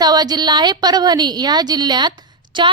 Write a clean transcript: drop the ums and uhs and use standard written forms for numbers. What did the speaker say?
जिल्हा आहे परभणी. या जिल्ह्यात 4.